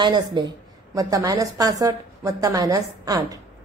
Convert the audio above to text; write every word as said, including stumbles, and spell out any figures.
Minus બે વત્તા minus પાસઠ વત્તા માઇનસ આઠ.